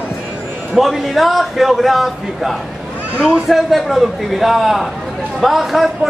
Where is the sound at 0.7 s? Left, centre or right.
Centre.